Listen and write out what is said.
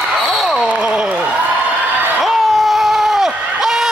Oh! Oh!